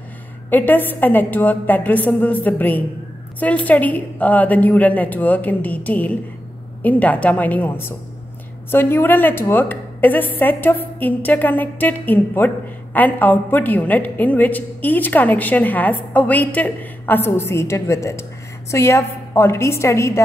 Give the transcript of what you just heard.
It is a network that resembles the brain. So we'll study the neural network in detail in data mining also. So neural network is a set of interconnected input and output unit in which each connection has a weight associated with it. So you have already studied that.